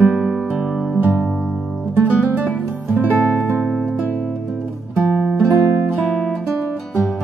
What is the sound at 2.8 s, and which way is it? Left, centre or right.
Music, centre.